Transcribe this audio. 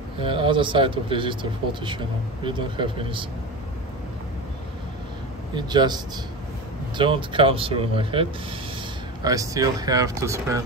And other side of resistor faulty channel, we don't have anything. It just don't come through my head. I still have to spend.